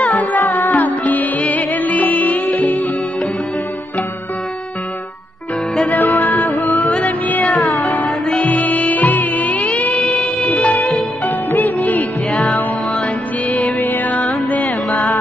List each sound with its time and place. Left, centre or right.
0.4 s music: left
0.8 s music: left
5.9 s music: left
6.3 s music: centre
7.1 s music: left
7.4 s music: centre
8.5 s music: left
9.9 s music: centre
11.5 s music: left
12.3 s music: centre